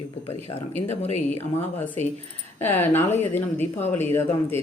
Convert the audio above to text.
பரிகாரம். இந்த முறை அமாவாசை நாளைய தினம் தீபாவளி 20ஆம் தேதி.